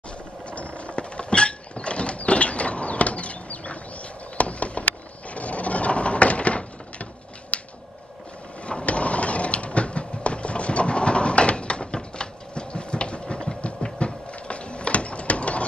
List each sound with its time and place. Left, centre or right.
0.5 s mechanisms: left
4.4 s a sound: left
8.6 s vehicle: left
13.9 s mechanisms: left